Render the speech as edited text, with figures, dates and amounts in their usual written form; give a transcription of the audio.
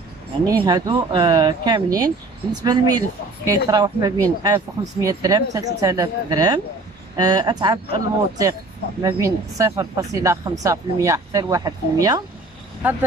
يعني هادو كاملين. بالنسبة للملف كيتراوح ما بين 1500 درهم حتى 3000 درهم. اتعاب الموثق ما بين 0.5% حتى 1%. هاد.